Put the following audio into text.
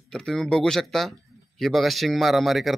तर तुम्ही बघू शकता, हे बघा शिंग मारामारी करत.